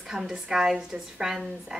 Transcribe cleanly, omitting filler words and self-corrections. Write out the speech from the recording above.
Come disguised as friends.